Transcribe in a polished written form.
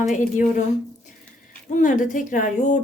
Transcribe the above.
Ediyorum. Bunları da tekrar yoğur.